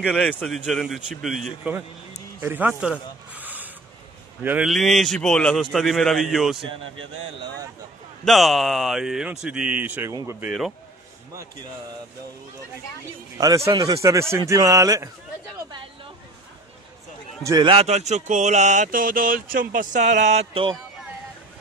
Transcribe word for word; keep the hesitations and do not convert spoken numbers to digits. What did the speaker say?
Anche lei sta digerendo il cibo di ieri. Come? È rifatto? La... Gli anellini di cipolla sono stati meravigliosi. Una fiatella, guarda. Dai, non si dice, comunque è vero. In macchina abbiamo dovuto aprire. Alessandro si sta per sentire male. Gelato al cioccolato, dolce un po' salato.